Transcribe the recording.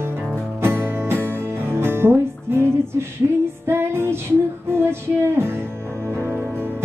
Поезд едет в тишине столичных улочек.